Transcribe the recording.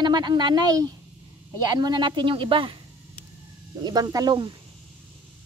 Naman ang nanay. Hayaan muna natin yung iba. Yung ibang talong.